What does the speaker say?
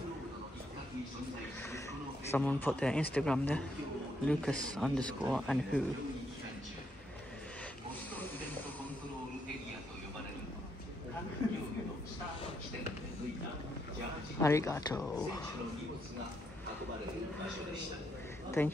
Someone put their Instagram there, Lucas underscore and who. Arigato. Thank